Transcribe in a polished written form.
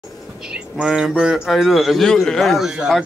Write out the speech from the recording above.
Man, bro, hey, look, if you, hey, I